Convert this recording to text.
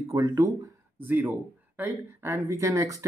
Equal to 0, right? And we can extend.